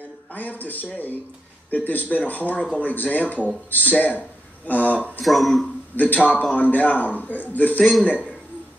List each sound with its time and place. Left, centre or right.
0.3 s speech: left
5.2 s speech: centre
5.9 s speech: left